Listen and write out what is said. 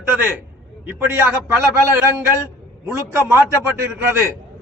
இப்படியாக பல பல இடங்கள் முழுக்க மாற்றப்பட்டிருக்கிறது.